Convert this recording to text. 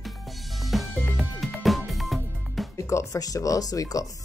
We've got, first of all, so we've got